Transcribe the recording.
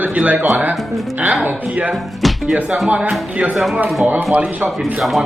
จะกินอะไรก่อนนะอ้าวเคลียร์แซลมอนฮะเคลียร์แซลมอนบอกว่ามอลลี่ชอบกินแซลมอน